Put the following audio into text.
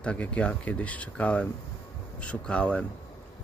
Tak jak ja kiedyś czekałem, szukałem.